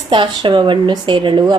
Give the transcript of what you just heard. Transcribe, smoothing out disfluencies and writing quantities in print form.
ಗೃಹಸ್ಥಾಶ್ರಮವನ್ನು ಸೇರಲು.